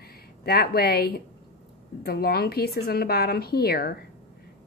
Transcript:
That way, the long pieces on the bottom here